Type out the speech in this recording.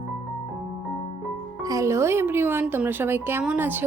Hello everyone, তোমরা সবাই কেমন আছো?